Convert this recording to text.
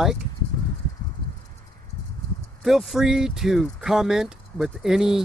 Like. Feel free to comment with any